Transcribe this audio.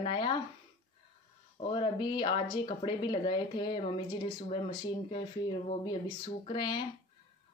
बनाया। और अभी आज ये कपड़े भी लगाए थे मम्मी जी ने सुबह मशीन पे, फिर वो भी अभी सूख रहे हैं।